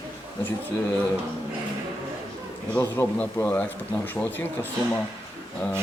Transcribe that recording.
Значить, розроблена експертна грошова оцінка, сума.